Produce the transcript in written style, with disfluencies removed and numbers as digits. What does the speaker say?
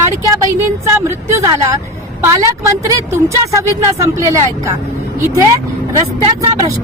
लाडक्या बहिणींचा मृत्यू झाला. पालकमंत्री, तुमच्या संवेदना संपलेल्या आहेत का? इथे रस्त्याचा.